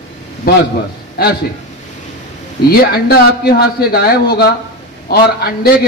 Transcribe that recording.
बस बस ऐसे ये अंडा आपके हाथ से गायब होगा और अंडे के।